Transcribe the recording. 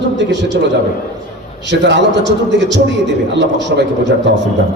চতুর্দিকে সে চলে যাবে, সে তার আলোটা চতুর্দিকে ছড়িয়ে দেবে। আল্লাহ পাক সবাইকে বোঝার তৌফিক দান।